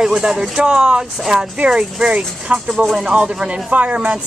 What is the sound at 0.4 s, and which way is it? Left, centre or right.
Speech, centre.